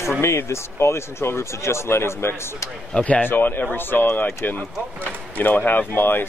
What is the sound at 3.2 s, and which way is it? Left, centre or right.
Speech, left.